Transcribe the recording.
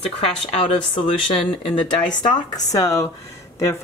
To crash out of solution in the dye stock, so therefore.